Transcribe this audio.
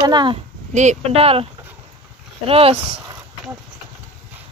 Sana, di pedal. Terus.